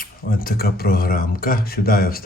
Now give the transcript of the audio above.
Ось така програмка. Сюди я.